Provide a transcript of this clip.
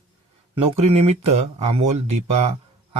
नोकरीनिमित्त Amol, Deepa.